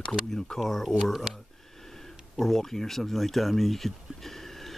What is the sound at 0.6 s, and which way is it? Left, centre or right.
Speech, centre.